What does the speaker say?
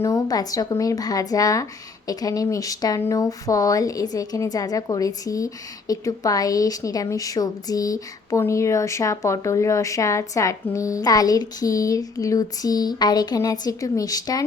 5 রকমের ভাজা, এখানে মিষ্টান্ন, ফল, এই যে এখানে যা যা করেছি, একটু পায়েস, নিরামিষ সবজি, পনির রসা, পটল রসা, চাটনি, তালের ক্ষীর, লুচি, আর এখানে আছে একটু মিষ্টান্ন।